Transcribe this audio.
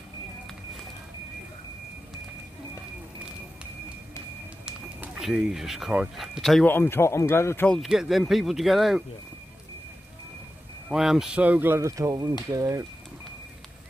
Jesus Christ. I tell you what, I'm glad I told to get them people to get out. Yeah. I am so glad I told them to get out.